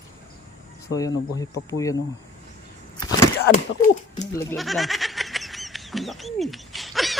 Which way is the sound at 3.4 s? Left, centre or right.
Left.